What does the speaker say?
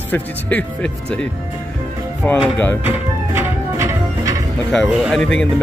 52.50. Final go. Okay, well, anything in the